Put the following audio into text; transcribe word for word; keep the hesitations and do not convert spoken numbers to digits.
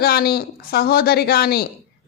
కానీ సహోదరి కానీ.